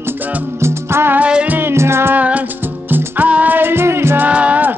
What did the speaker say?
Alina, Alina.